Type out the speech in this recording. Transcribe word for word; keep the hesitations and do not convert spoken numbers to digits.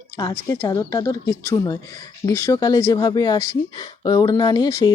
আজকে চাদর টাদর কিচ্ছু নয়, গ্রীষ্মকালে যেভাবে আসি ওড়না নিয়ে সেই।